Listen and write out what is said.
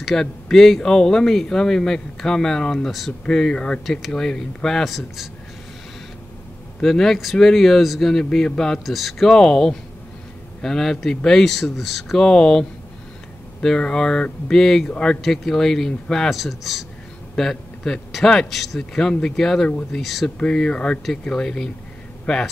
Got big, oh, let me make a comment on the superior articulating facets. The next video is going to be about the skull, and at the base of the skull there are big articulating facets that touch, that come together with the superior articulating facets.